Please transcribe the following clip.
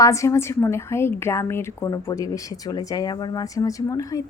মাঝে মাঝে মনে হয় গ্রামের কোনো পরিবেশে চলে যাই, আবার মাঝে মাঝে মনে হয়।